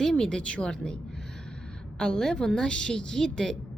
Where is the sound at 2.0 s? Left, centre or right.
Centre.